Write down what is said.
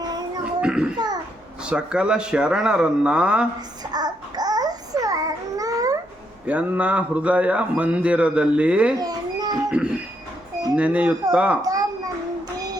ಸಕಲ ಶರಣರನ್ನ ಎನ್ನ ಹೃದಯ ಮಂದಿರದಲ್ಲಿ ನೆನೆಯುತ್ತಾ. ಮಂದಿ.